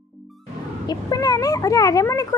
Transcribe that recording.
ഇപ്പം ഞാൻ ഒരു അരമണിക്കൂർ.